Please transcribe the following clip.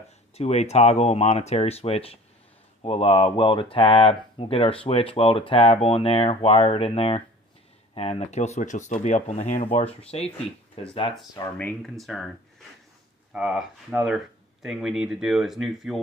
Two-way toggle, a monetary switch. We'll weld a tab. We'll get our switch, weld a tab on there, wire it in there. And the kill switch will still be up on the handlebars for safety, because that's our main concern. Another thing we need to do is new fuel.